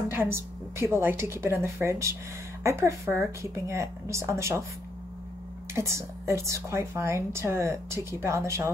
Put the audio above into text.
Sometimes people like to keep it in the fridge. I prefer keeping it just on the shelf. It's quite fine to keep it on the shelf.